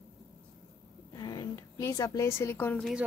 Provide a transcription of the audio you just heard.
And please apply silicone grease.